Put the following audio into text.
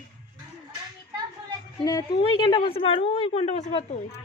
নে, তুই কেনটা বসে পার, ওই কোনটা বসে পার তুই।